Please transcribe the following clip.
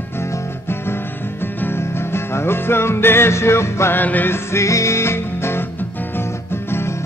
I hope someday she'll finally see.